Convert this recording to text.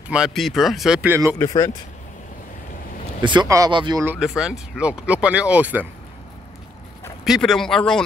My people, so the place look different. You see Harbour View look different. Look on the house them. People them around.